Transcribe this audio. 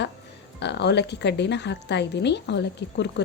ಅವಲಕ್ಕಿ ಕಡ್ಡಿನ ಹಾಕ್ತಾ ಇದ್ದೀನಿ. ಅವಲಕ್ಕಿ ಕುರ್ಕುರೆ.